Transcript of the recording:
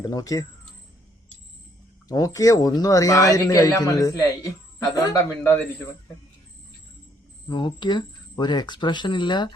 നോക്കിയേ നോക്കിയേ, ഒന്നും അറിയാതിരുന്ന് ഭാര്യക്കെല്ലാം കഴിക്കുന്നത്. മനസ്സിലായി, അതുകൊണ്ടാ മിണ്ടാതിരിക്കുന്നത്. നോക്കിയേ, ഒരു എക്സ്പ്രഷൻ ഇല്ല.